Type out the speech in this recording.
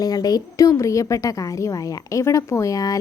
ഏറ്റവും പ്രിയപ്പെട്ട കാര്യമായ എവിടെ പോയാലും.